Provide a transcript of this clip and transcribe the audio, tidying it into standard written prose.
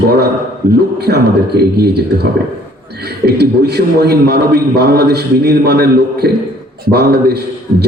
গড়ার লক্ষ্যে আমাদেরকে এগিয়ে যেতে হবে। একটি বৈষম্যহীন মানবিক বাংলাদেশ বিনির্মাণের লক্ষ্যে বাংলাদেশ।